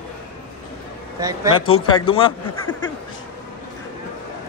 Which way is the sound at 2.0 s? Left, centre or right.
Centre.